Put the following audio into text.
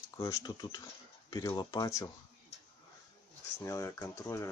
Кое-что тут перелопатил. Снял я контроллер.